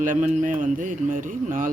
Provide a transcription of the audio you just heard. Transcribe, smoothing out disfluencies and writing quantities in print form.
லெமனுமே வந்து இது மாதிரி 4.